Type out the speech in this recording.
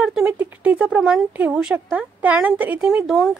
तुम्ही तिखटीचं प्रमाण ठेवू शकता. त्यानंतर इथे मी 2